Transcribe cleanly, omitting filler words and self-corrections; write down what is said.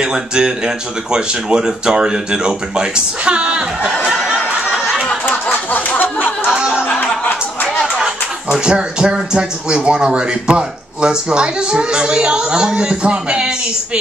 Caitlin did answer the question, what if Daria did open mics? Oh, Karen technically won already, but let's go. I just want to I want to get the comments.